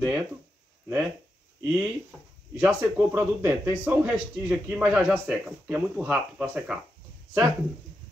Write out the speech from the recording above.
Dentro, né? E já secou o produto dentro. Tem só um restígio aqui, mas já já seca, porque é muito rápido para secar, certo?